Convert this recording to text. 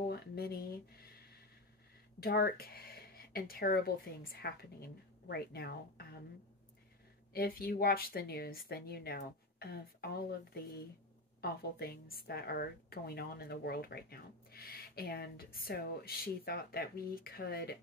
Many dark and terrible things happening right now. If you watch the news, then you know of all of the awful things that are going on in the world right now. And so she thought that we could